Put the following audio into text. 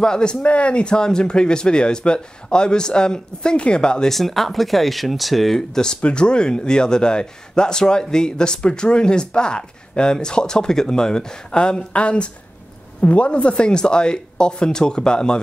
About this many times in previous videos, but I was thinking about this in application to the Spadroon the other day. That's right, the Spadroon is back. It's a hot topic at the moment. And one of the things that I often talk about in my